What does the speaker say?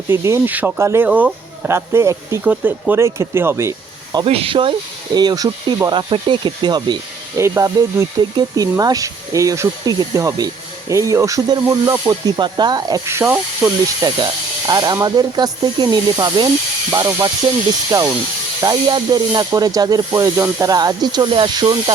প্রতিদিন সকালে ও রাতে একটি করে খেতে হবে। অবশ্যই এই ওষুধটি ভরা পেটে খেতে হবে। এইভাবে 2 থেকে 3 মাস এই ওষুধটি খেতে হবে। এই ওষুধের মূল্য প্রতি পাতা 140 টাকা। আর আমাদের কাছ থেকে নিলে পাবেন 12% ডিসকাউন্ট। তাই আর দেরি না করে যাদের প্রয়োজন তারা আজই চলে আসুন।